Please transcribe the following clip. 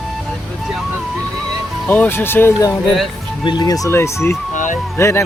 অবশেষে যে আমাদের বিল্ডিং এ চলে এসেছি।